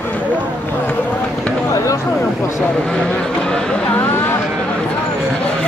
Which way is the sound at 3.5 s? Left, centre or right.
Centre.